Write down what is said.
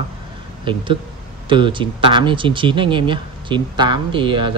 Hình thức từ 98 đến 99 anh em nhé. 98 thì giá.